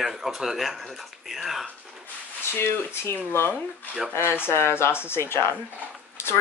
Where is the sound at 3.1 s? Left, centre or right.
Left.